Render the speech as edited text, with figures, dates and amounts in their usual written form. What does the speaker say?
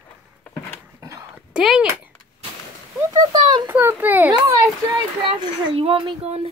Dang it! You did that on purpose. No, I tried grabbing her. You want me going to